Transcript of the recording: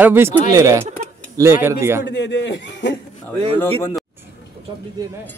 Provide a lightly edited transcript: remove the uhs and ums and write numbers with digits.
अरे बिस्कुट ले रहा है, ले कर दिया। दे दे।